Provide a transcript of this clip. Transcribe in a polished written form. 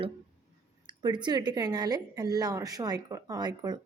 പിടിച്ച് കിട്ടിക്കഴിഞ്ഞാൽ എല്ലാ വർഷവും ആയിക്കോളും.